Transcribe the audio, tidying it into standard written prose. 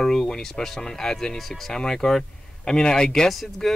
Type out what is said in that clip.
When you special summon, adds any 6 Samurai card. I mean, I guess it's good.